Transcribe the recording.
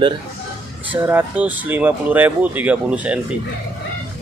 150.000 30 cm.